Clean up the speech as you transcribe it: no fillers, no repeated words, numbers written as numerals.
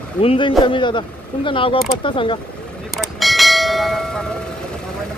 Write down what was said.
होऊन जाईन कमी जादा. तुमचं नाव, गाव, पत्ता सांगा.